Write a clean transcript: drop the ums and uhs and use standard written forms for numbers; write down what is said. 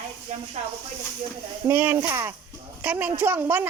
ยามเช้าบ่ค่อยจะเยอะเท่าใด แม่นค่ะคันแม่นช่วงบ่